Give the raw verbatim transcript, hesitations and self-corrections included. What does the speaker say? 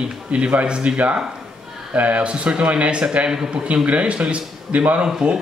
Ele vai desligar. É, o sensor tem uma inércia térmica um pouquinho grande, então eles demoram um pouco.